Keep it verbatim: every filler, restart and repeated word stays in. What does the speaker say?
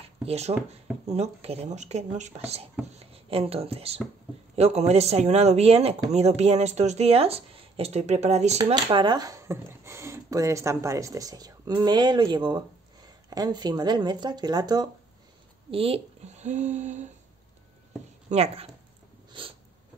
Y eso no queremos que nos pase. Entonces, yo como he desayunado bien, he comido bien estos días, estoy preparadísima para poder estampar este sello. Me lo llevo encima del metacrilato y ñaca.